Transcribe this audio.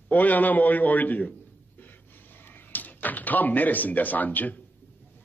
Oy anam oy oy diyor. Tam neresinde sancı?